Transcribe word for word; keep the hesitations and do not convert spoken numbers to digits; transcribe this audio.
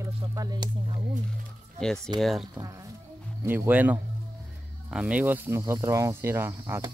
Los papás le dicen a uno. Es cierto. Ajá. Y bueno, amigos, nosotros vamos a ir a, a